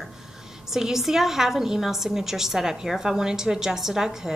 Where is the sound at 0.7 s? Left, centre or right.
Centre.